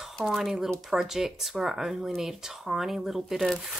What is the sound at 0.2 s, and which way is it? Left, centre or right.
Speech, centre.